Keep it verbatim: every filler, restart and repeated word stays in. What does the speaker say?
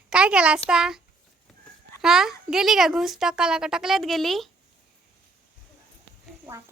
काय केला असता? हा, गेली का घुस टकाला का टकल्यात गेली?